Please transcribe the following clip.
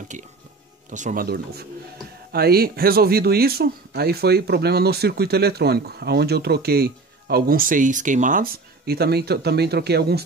Aqui, transformador novo. Aí, resolvido isso, aí foi problema no circuito eletrônico, onde eu troquei alguns CIs queimados e também troquei alguns.